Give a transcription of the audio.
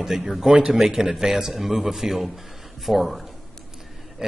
That you're going to make an advance and move a field forward.